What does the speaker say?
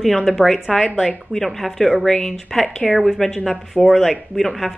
On the bright side, like we don't have to arrange pet care. We've mentioned that before. Like we don't have